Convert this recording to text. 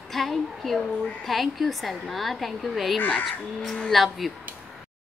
Thank you, thank you Salma, thank you very much, love you.